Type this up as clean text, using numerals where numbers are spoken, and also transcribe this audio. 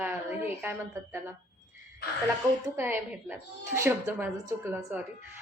हे काय म्हणतात त्याला, त्याला कौतुक नाही भेटणार. शब्द माझा चुकला, सॉरी.